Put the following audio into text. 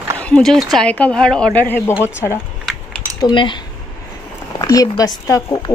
मुझे उस चाय का बाहर ऑर्डर है बहुत सारा, तो मैं ये बस्ता को।